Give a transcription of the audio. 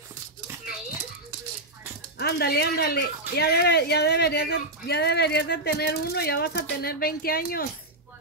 No. Ándale, ándale. Ya deberías de tener uno, ya vas a tener 20 años.